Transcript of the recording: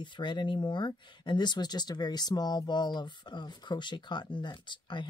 Thread anymore. And this was just a very small ball of crochet cotton that I